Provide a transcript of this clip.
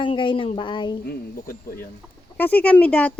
Barangay ng Baay. Bukod po 'yan. Kasi kami dati.